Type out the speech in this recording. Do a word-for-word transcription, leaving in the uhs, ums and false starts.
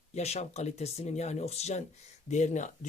Yaşam kalitesinin yani oksijen değerini.